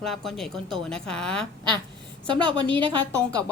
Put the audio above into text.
ลาภก้อนใหญ่ก้อนโตนะคะอ่ะสำหรับวันนี้นะคะตรงกับ